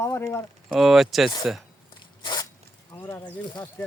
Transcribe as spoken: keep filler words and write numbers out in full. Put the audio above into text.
আবার এবার। ও আচ্ছা আচ্ছা। আমরা একদিন।